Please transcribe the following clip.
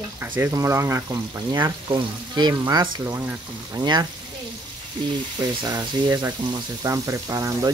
Así es como lo van a acompañar, con qué más lo van a acompañar. Sí. Y pues así es a como se están preparando.